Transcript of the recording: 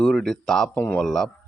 సూర్యుడి తాపం వల్ల.